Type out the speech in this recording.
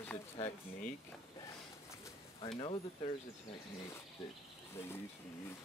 There's a technique. I know that there's a technique that they used to use.